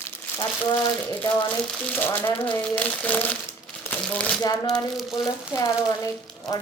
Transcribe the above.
তারপর এটা অনেক পিস অর্ডার হয়ে গেছে এবং জানুয়ারি উপলক্ষে আরও অনেক।